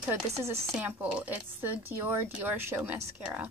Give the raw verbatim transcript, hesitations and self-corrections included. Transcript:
Code. This is a sample. It's the Dior Diorshow Mascara.